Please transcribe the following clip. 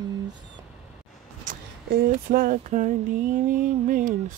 It's like I didn't.